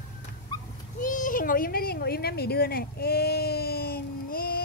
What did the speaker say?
Ngồi im đấy đi, ngồi im đấy mì đưa này.